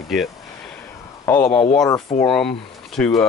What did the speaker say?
Get all of my water for them to